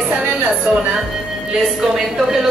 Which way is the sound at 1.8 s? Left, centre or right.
Centre.